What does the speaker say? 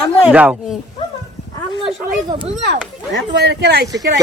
যাও। সবাই বুঝলাম।